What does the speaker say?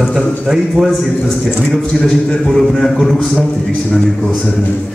Ta její poezie prostě. A mi to přijde, že to je podobné jako Duch Svatý, když si na někoho sedne.